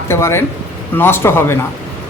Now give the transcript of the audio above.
পারেন, নষ্ট হবে না।